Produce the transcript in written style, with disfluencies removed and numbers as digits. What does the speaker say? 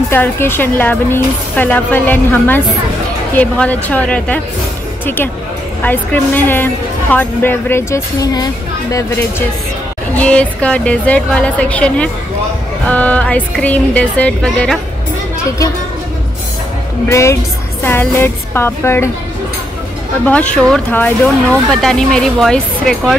Turkish and Lebanese falafel and hummus, ये बहुत अच्छा हो रहता है, ठीक है। आइसक्रीम में है, हॉट बेवरेजेस में है, बेवरेजेस। ये इसका डेजर्ट वाला सेक्शन है, ice cream, desert वगैरह, ठीक है। ब्रेड्स, सैलड्स, पापड़। और बहुत शोर था, I don't know, पता नहीं मेरी वॉइस रिकॉर्ड।